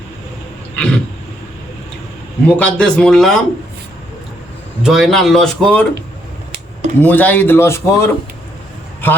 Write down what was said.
Mokaddes Molla, Joynal Laskar, Mujahid Laskar.